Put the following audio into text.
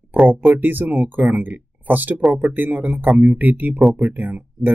Properties നോക്കുകയാണെങ്കിൽ first property എന്ന് പറയുന്നത് കമ്മ്യൂട്ടേറ്റീവ് പ്രോപ്പർട്ടിയാണ്.